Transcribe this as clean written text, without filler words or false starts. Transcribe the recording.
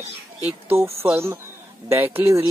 एक तो film directly.